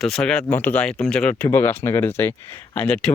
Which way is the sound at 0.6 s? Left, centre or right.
Left.